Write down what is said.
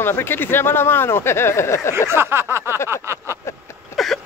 Perché gli trema la mano.